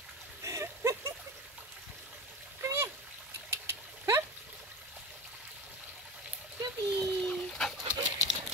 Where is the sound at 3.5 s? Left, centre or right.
Right.